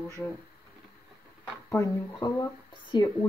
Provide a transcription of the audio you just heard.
Уже понюхала все.